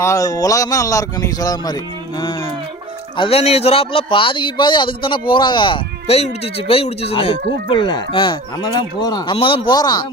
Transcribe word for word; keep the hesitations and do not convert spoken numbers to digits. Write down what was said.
உலகமே நல்லா இருக்கும் நீங்கள் சொல்லாத மாதிரி. ஆ. அதுதான் நீங்கள் சொல்கிறாப்புல பாதிக்கு பாதி அதுக்கு தானே போகிறாங்க. பேய் பிடிச்சிருச்சு, பேய் பிடிச்சிருச்சுன்னு. அது கூப்பிடல, ஆ. நம்ம தான் போறோம். நம்ம தான் போகிறோம்.